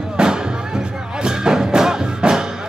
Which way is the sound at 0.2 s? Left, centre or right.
Right.